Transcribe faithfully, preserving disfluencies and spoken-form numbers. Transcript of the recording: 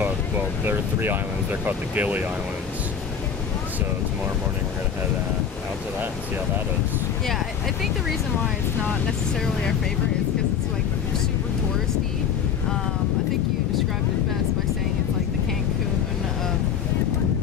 Well, there are three islands. They're called the Gili Islands. So tomorrow morning we're gonna head uh, out to that and see how that is. Yeah, I, I think the reason why it's not necessarily our favorite is because it's like super touristy. Um, I think you described it best by saying it's like the Cancun of